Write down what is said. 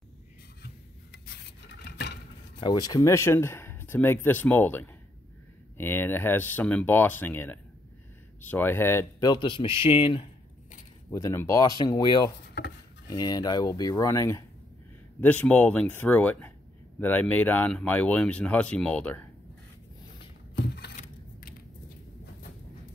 I was commissioned to make this molding, and it has some embossing in it. So I had built this machine with an embossing wheel, and I will be running this molding through it that I made on my Williams & Hussey molder.